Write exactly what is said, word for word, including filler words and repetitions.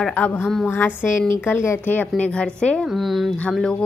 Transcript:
और अब हम वहाँ से निकल गए थे अपने घर से। हम लोगों।